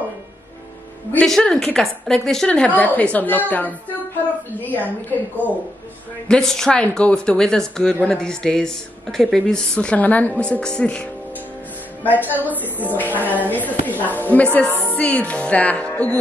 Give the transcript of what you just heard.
They shouldn't kick us. Like, they shouldn't have that place on lockdown. It's still part of Liang. We can go. Let's try and go if the weather's good one of these days. Okay, babies. So hlanganani mase kusidla. Batshela ukuthi sizohlangana mase sidla. Mase sidla.